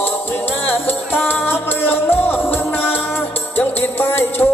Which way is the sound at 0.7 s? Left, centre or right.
Left.